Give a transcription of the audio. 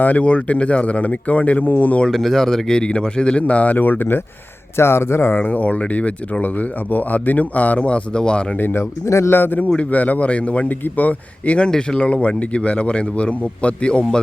4 വോൾട്ടിന്റെ ചാർജറാണ്. മിക്ക വണ്ടിയിലും 3 വോൾട്ടിന്റെ ചാർജറൊക്കെ ഇരിക്കുന്നത്. പക്ഷേ ഇതിൽ 4 വോൾട്ടിന്റെ ചാർജറാണ് ഓൾറെഡി വെച്ചിട്ടുള്ളത്. അപ്പോൾ അതിനും 6 മാസത്തെ വാറണ്ടി ഉണ്ടാവും. ഇതിനെല്ലാത്തിനും കൂടി വില പറയുന്നത് വണ്ടിക്ക് ഇപ്പോൾ ഈ കണ്ടീഷനിലുള്ള വണ്ടിക്ക് വില പറയുന്നത് വെറും 39.